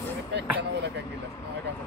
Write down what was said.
Pekka noilla kengillä, sitten aikansa.